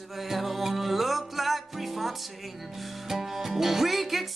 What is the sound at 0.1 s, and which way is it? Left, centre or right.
Music, centre.